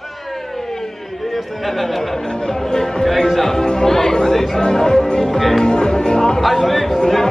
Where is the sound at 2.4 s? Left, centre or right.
Centre.